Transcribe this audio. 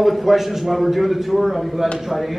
Other questions while we're doing the tour, I'll be glad to try to answer.